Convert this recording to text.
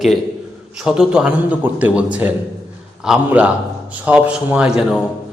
সতত আনন্দ করতে বলছেন। আমরা সব সময় যেন